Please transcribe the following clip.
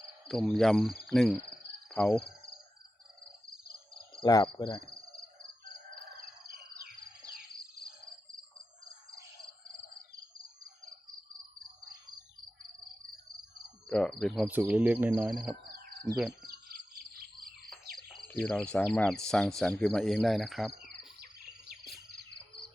ต้มยำนึ่งเผา ลาบก็ได้ ก็เป็นความสุขเล็กๆน้อยๆนะครับเพื่อนๆที่เราสามารถสร้างสรรค์ขึ้นมาเองได้นะครับ